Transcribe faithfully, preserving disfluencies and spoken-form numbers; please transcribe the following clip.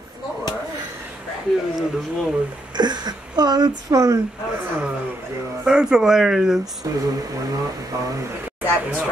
Floor. He was on the floor. Oh, that's funny. Oh, God. That's hilarious. We're not buying it. That would